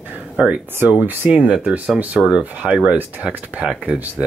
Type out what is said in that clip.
Alright, so we've seen that there's some sort of high-res text package